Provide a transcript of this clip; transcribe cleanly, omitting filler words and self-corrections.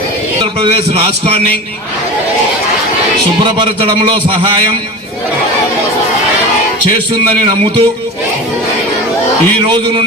ఆంధ్రప్రదేశ్ రాష్ట్రాన్ని శుభ్రపరచడంలో సహాయం చేస్తుందని నమ్ముతూ ఈ రోజు నుండి.